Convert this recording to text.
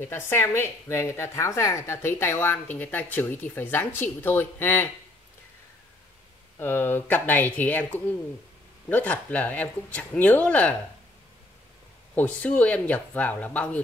Người ta xem ấy, về người ta tháo ra người ta thấy Taiwan thì người ta chửi thì phải ráng chịu thôi ha. Cặp này thì em cũng nói thật là em cũng chẳng nhớ là hồi xưa em nhập vào là bao nhiêu.